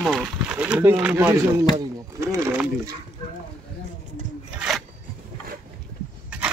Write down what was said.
ஆமாம், மாறிக்கணும். வண்டி.